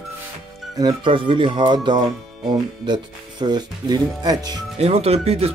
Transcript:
And then press really hard down on that first leading edge. And you want to repeat this